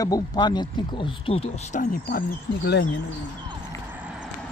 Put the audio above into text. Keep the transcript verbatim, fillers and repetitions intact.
Був пам'ятник, ось тут останній пам'ятник Ленінові.